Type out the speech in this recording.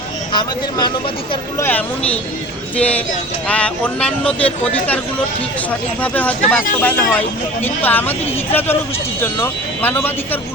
আমাদের মানবাধিকারগুলো এমনই যে অন্যান্যদের অধিকারগুলো ঠিক সঠিকভাবে হয়তো বাস্তবায়ন হয়, কিন্তু আমাদের হিজড়া জনগোষ্ঠীর জন্য মানবাধিকারগুলো।